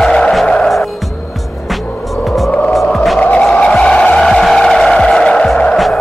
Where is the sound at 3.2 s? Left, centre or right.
Centre.